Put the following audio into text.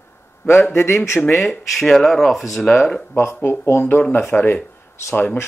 Və dediyim kimi, şiələr, rafizilər, bax bu 14 nəfəri saymışlar.